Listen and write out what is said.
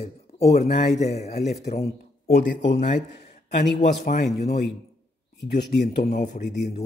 Overnight, I left it on all night, and it was fine. You know, it just didn't turn off or it didn't do